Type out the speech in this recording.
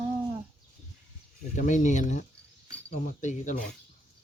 มันจะไม่เนียนนะฮะ เรามาตีตลอด